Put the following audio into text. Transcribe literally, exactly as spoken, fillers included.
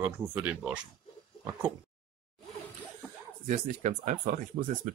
Reparatur für den Burschen. Mal gucken. Das ist jetzt nicht ganz einfach. Ich muss jetzt mit